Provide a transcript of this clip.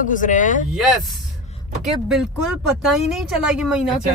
गुजरे हैं। यस। कि बिल्कुल पता ही नहीं चला ये महीना।